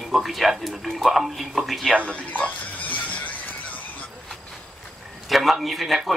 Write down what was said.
Bëgg ci àddina duñ ko am, liñ bëgg ci Yàlla duñ ko am. Te mag ñi fi nekkoon.